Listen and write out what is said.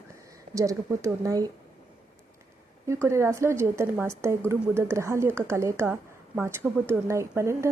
జరగబోతూ ఉన్నాయి. ఇవి కొన్ని రాశుల జీవితాన్ని మార్చుతాయి. గురు బుధ గ్రహాల యొక్క కలయిక మార్చుకోబోతూ ఉన్నాయి. 12.